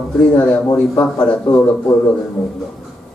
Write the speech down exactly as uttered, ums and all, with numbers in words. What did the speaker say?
Doctrina de amor y paz para todos los pueblos del mundo.